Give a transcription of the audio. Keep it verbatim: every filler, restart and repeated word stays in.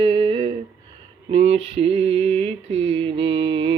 নিশীথিনী।